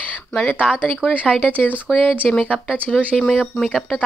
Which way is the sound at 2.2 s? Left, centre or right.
Centre.